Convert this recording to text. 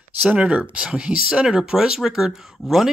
Senator Pres Rickard running.